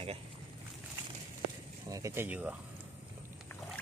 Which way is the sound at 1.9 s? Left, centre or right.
Centre.